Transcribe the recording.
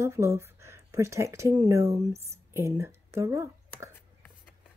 Love, love, protecting gnomes in the rock.